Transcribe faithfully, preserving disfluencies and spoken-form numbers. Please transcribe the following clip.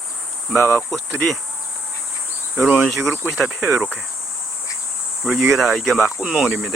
마가 꽃들이 이런 식으로 꽃이 다 펴요. 이렇게. 이게 다 이게 막 꽃몽울입니다.